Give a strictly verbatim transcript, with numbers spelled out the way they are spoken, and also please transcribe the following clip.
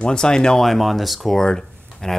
Once I know I'm on this chord and I